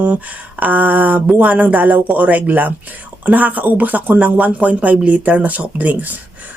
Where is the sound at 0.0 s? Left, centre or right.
Right.